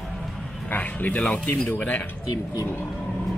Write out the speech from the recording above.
อ่ะหรือจะลองจิ้มดูก็ได้อ่ะจิ้มจิ้ม